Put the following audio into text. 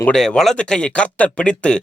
உங்களுடைய வலது கையை கர்த்தர் பிடித்து.